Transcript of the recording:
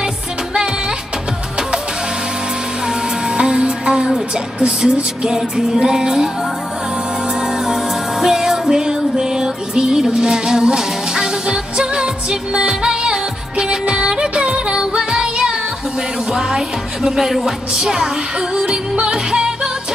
말씀해. 아, 왜 자꾸 수줍게 그래? 왜요, 왜요, 왜요? 이리로 나와. 아무 걱정하지 말아요. 그냥 나를 따라와요. No matter why, no matter what, yeah. 우린 뭘 해도.